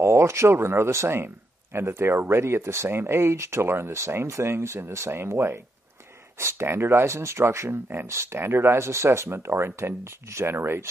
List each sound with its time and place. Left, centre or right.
0.0 s speech: right